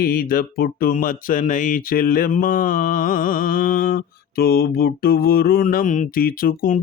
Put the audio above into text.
మీద పుట్టుమచ్చనై చెల్లెమ్మా, తోబుట్టువు రుణం తీర్చుకుంటా.